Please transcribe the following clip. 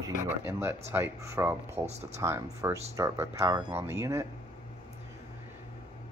Changing your inlet type from pulse to time. First, start by powering on the unit.